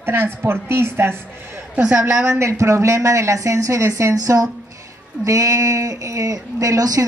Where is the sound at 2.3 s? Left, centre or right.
Right.